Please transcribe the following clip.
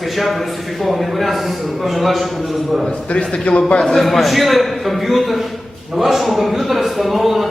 Скачати русифікований варіант, з ним, напевно, легше буде розбиратися. 300 кілобайт Ви займає. включили комп'ютер, на вашому комп'ютері встановлена.